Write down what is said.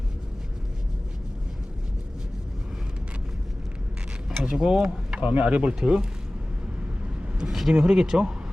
해주고 다음에 아래 볼트 기름이 흐르겠죠?